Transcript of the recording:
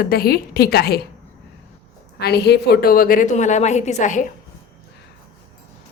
सध्या ही ठीक आहे. आणि हे फोटो वगैरे तुम्हाला माहितीच आहे.